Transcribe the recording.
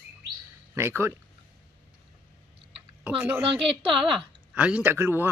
Nak ikut? Mak duduk dalam kereta lah. Hari ni tak keluar.